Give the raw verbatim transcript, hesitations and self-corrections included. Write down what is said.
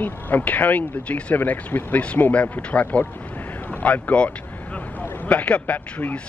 I'm carrying the G seven X with the small mount for tripod. I've got backup batteries.